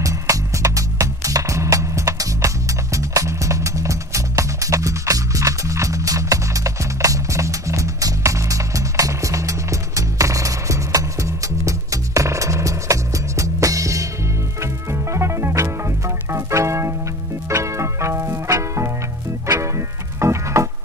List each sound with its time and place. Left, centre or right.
0.0 s music: right
20.2 s music: right